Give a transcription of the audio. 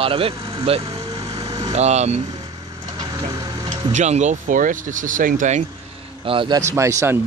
Lot of it, but jungle, forest, it's the same thing. That's my son.